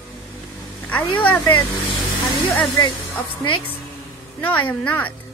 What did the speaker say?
Are you afraid? Are you afraid of snakes? No, I am not.